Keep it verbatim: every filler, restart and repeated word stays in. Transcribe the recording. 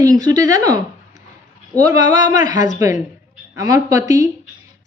হিংসুটে জানো? ওর বাবা আমার হাজব্যান্ড, আমার পতি।